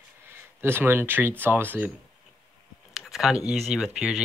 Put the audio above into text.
This one treats, obviously, it's kind of easy with Purigen.